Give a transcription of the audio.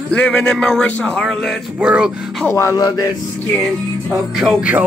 Living in Marissa Harlet's world. Oh, I love that skin of cocoa.